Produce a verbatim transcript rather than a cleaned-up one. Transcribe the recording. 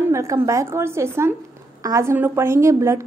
Welcome back our session. आज हम लोग पढ़ेंगे ब्लड।